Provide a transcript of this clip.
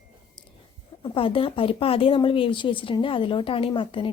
അപ്പോൾ അത് പരിപ്പ് ആദ്യം നമ്മൾ വേവിച്ച് വെച്ചിട്ടുണ്ട്. അതിലോട്ടാണ് ഈ മത്തൻ.